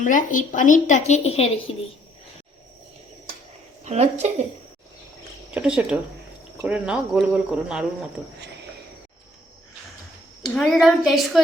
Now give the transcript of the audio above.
আমরা এই পানিরটাকে এখানে রেখে দিই। ভালো হচ্ছে। ছোট ছোট করে নাও, গোল গোল করো নাড়ুর মতো। হ্যাঁ, আমি টেস্ট করে।